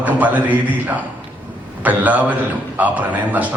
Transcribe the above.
പല രീതിയിലാണ്. അപ്പൊ എല്ലാവരിലും ആ പ്രണയം നഷ്ട.